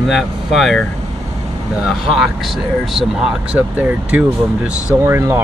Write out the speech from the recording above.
That fire, the hawks, there's some hawks up there, two of them just soaring.